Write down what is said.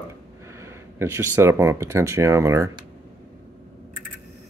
It's just set up on a potentiometer.